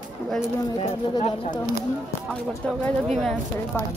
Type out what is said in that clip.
Guys अभी हम एक और जगह जा रहे हैं, तो हम आगे बढ़ते हो। गाइस अभी मैं साढ़े 5।